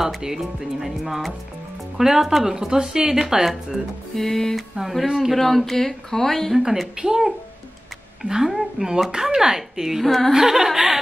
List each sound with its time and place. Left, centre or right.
0.2 s speech: centre
4.1 s speech: centre
4.7 s speech: centre
5.3 s speech: centre
6.5 s speech: centre
10.0 s speech: centre
10.3 s speech: centre